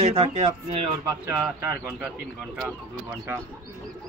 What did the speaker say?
থাকে আপনি ওর বাচ্চা 4 ঘন্টা, 3 ঘন্টা, 2 ঘন্টা।